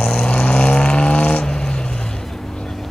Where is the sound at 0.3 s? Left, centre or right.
Left.